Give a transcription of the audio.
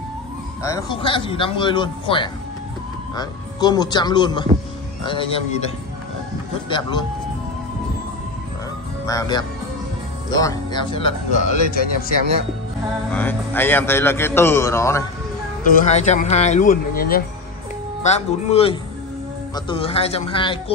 Đấy, nó không khác gì 50 luôn, khỏe. Đấy, côn 100 luôn mà. Đấy, anh em nhìn đây. Đấy, rất đẹp luôn. Đấy, vàng đẹp. Rồi, em sẽ lật ngửa lên cho anh em xem nhé. Đấy, anh em thấy là cái từ của nó này, từ 220 luôn anh em nhé. Bát 40 mà từ 220.